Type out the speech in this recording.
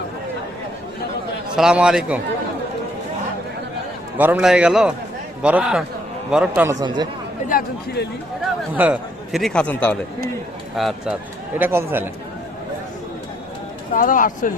সালাম আলাইকুম। গরম লাগে গেল, বরফ টানাচ্ছেন যে, ফ্রি খাচ্ছেন তাহলে। আচ্ছা, এটা কত চাইলেন? 48।